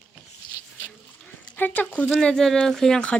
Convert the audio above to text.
살짝 굳은 애들은 그냥.